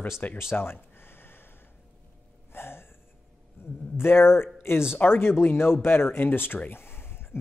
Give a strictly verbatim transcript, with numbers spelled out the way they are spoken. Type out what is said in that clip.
That you're selling. There is arguably no better industry.